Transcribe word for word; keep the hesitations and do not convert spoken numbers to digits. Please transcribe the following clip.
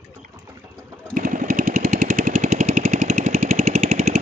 (no speech)